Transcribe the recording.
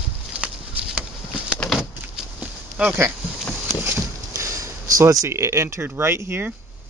Okay. So let's see, it entered right here.